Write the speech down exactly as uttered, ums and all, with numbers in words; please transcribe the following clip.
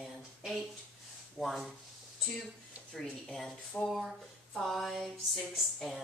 And eight, one, two, three, and four, five, six, and.